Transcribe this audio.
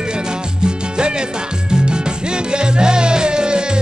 Jekesa. Ingene.